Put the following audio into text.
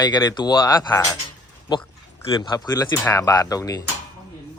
ก็ได้ตัวผ้า บ่เกินผ้าพื้นละ15 บาทดอกนี่ บ่เห็น